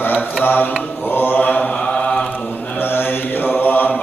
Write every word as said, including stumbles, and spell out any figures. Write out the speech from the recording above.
สังโฆอาหุนยโย